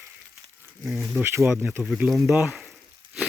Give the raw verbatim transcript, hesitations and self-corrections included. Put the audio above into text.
Dość ładnie to wygląda.